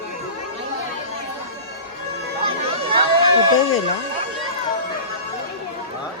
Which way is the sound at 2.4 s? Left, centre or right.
Centre.